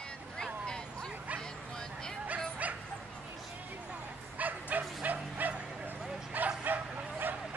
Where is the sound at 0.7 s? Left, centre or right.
Centre.